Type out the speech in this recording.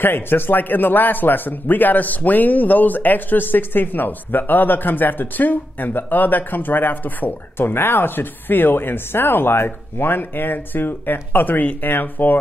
Okay, just like in the last lesson, we gotta swing those extra 16th notes. The that comes after 2 and the that comes right after 4. So now it should feel and sound like 1 and 2 and 3 and 4.